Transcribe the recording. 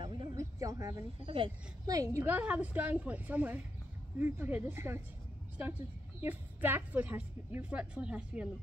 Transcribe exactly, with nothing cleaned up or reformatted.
We don't. We don't have anything. Okay, Lane, you gotta have a starting point somewhere. Okay, this starts starts with your back foot has to be, your front foot has to be on the.